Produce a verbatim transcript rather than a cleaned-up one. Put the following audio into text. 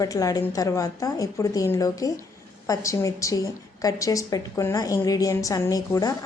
చిటపటలాడిన తర్వాత ఇప్పుడు దీనిలోకి పచ్చిమిర్చి, కట్ చేసి పెట్టుకున్న ఇంగ్రీడియంట్స్ అన్నీ కూడా.